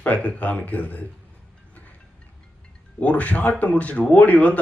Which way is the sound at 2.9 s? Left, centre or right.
Left.